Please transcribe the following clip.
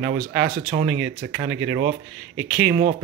I was acetoning it to kind of get it off. It came off.